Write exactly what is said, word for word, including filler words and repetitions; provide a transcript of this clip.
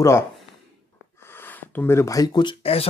पूरा। तो मेरे भाई कुछ ऐसा।